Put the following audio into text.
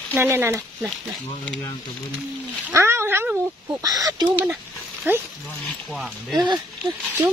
นั่นนั่นนั่นนั่น บ่เอายางกับเบิ่ง อ้าว หำ ผู้ ป้าด จูมมันน่ะ เฮ้ย บ่ มันขวางเด้ เออ จูม